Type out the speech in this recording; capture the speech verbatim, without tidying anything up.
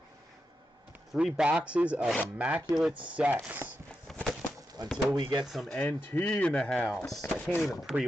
Three boxes of Immaculate Sets until we get some N T in the house. I can't even pre.